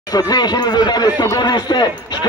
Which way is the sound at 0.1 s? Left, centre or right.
Left.